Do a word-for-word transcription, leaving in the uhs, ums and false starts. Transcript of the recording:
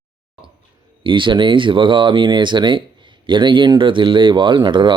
ஈசனே சிவகாமி நேசனே எனைகின்ற தில்லைவாழ் நடரா.